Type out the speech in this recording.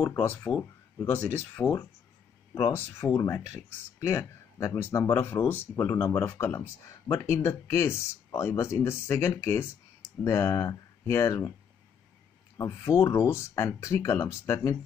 Cross 4 because it is 4 cross 4 matrix. Clear? That means number of rows equal to number of columns. But in the case, it was in the second case, the here 4 rows and 3 columns. That means